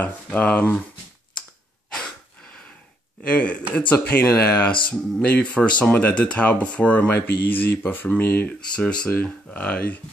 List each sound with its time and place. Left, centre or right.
0.0 s speech: left
2.0 s a sound: centre
3.3 s speech: left
3.9 s speech: left
4.6 s speech: left
8.7 s speech: left